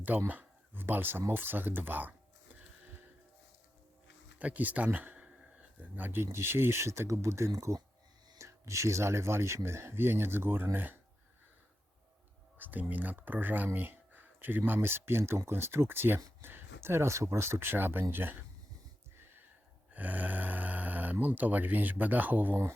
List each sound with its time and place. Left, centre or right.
0.3 s speech: right
4.4 s speech: centre
12.5 s a sound: right
12.9 s speech: right
19.9 s speech: right